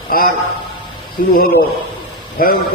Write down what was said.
আর শুরু হলো ভয়ঙ্কর।